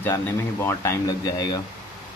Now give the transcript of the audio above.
जानने में ही बहुत टाइम लग जाएगा।